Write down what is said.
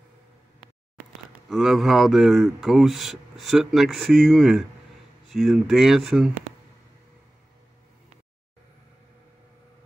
I love how the ghosts sit next to you and see them dancing.